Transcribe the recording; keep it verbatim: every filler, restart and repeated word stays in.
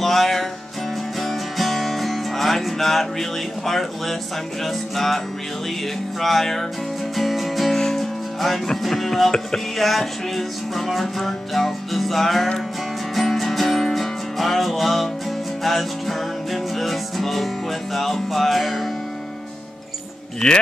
Liar. I'm not really heartless, I'm just not really a crier. I'm cleaning up the ashes from our burnt out desire. Our love has turned into smoke without fire. Yeah.